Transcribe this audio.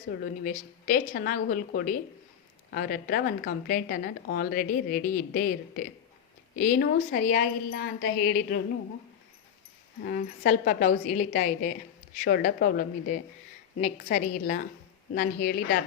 ಸುಳ್ಳು. ನೀವು ಎಷ್ಟೇ ಚೆನ್ನಾಗಿ ಹೊಲ್ಕೊಡಿ, ಅವ್ರ ಹತ್ರ ಒಂದು ಕಂಪ್ಲೇಂಟ್ ಅನ್ನೋದು ಆಲ್ರೆಡಿ ರೆಡಿ ಇದ್ದೇ ಇರುತ್ತೆ. ಏನೂ ಸರಿಯಾಗಿಲ್ಲ ಅಂತ ಹೇಳಿದ್ರೂ, ಸ್ವಲ್ಪ ಬ್ಲೌಸ್ ಇಳಿತಾ ಇದೆ, ಶೋಲ್ಡರ್ ಪ್ರಾಬ್ಲಮ್ ಇದೆ, ನೆಕ್ ಸರಿ ಇಲ್ಲ, ನಾನು ಹೇಳಿದ.